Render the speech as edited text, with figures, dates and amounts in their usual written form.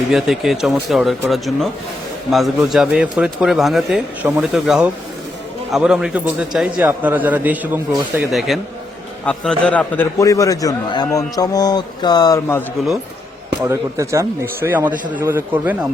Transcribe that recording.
Libya থেকে চমৎকার order করার জন্য মাছগুলো যাবে ফরিদপুরে ভাঙ্গাতে। সম্মানিত গ্রাহক, আবার আমরা একটু বলতে চাই যে আপনারা যারা দেশ এবং প্রবাস থেকে দেখেন, আপনারা যারা আপনাদের পরিবারের জন্য এমন চমৎকার মাছগুলো অর্ডার করতে চান, নিশ্চয়ই আমাদের সাথে যোগাযোগ করবেন।